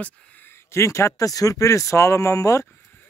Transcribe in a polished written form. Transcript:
Keyin katta syurpriz solim ham bor.